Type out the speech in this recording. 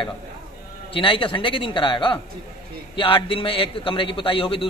चिनाई का संडे के दिन कराएगा कि 8 दिन में एक कमरे की पुताई होगी।